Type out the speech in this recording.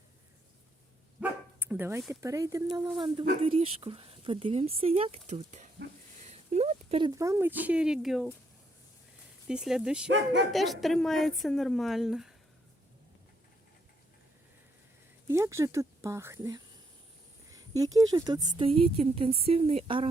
Давайте перейдемо на лавандову доріжку. Подивимося, як тут. Ну, от перед вами Cherry Girl. Після дощу вона теж тримається нормально. Як же тут пахне? Який же тут стоїть інтенсивний аромат.